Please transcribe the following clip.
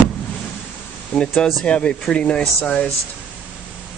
And it does have a pretty nice sized